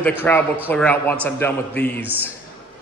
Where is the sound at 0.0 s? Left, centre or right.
Centre.